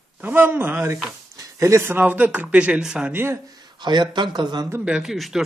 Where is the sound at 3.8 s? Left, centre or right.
Right.